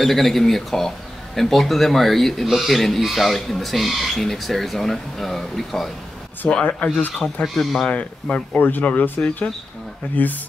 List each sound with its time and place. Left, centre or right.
0.0 s speech: centre
6.6 s speech: left
7.4 s speech: centre
7.8 s speech: left
8.5 s speech: left
10.2 s speech: left